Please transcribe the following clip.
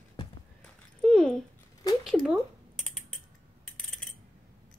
Ne ki bu?